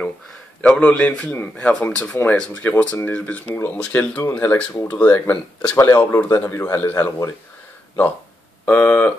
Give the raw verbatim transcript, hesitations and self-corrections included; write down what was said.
Nu. Jeg uploader lige en film her fra min telefon af, som måske ryster den en lille bitte smule, og måske er lyden heller ikke så god, det ved jeg ikke, men jeg skal bare lige have uploadet den her video her lidt halvhurtigt. Nå, øh,